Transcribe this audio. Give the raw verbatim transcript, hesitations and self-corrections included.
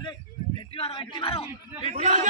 Entry ମାର, entry ମାର।